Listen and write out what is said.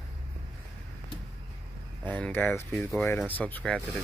And guys, please go ahead and subscribe to the